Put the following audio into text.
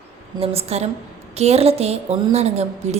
നമസ്കാരം. കേരളത്തെ ഒന്നടങ്കം.